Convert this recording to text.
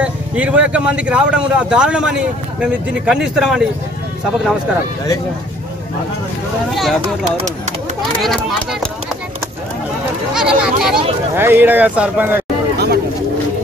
21 మందికి రావడం కూడా దారుణమని మేము దీన్ని ఖండిస్తున్నామండి. సభకు నమస్కారం. సర్పంచ్.